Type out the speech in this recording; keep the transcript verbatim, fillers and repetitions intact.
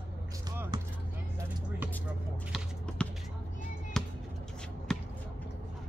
Seven three, we're up four.